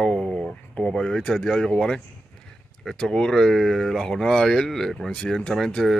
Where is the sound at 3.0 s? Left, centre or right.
Centre.